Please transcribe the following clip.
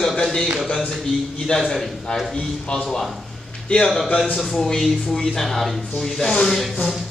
个根，第一个根是1，1在这里，来1画出来。第二个根是负一，负一在哪里？负一在这边。